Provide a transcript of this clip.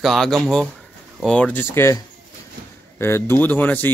का आगम हो और जिसके दूध होना चाहिए।